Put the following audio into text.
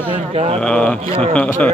Ja.